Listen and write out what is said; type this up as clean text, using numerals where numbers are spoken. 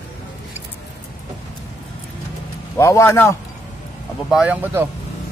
Wawa na. Kababayan ko to.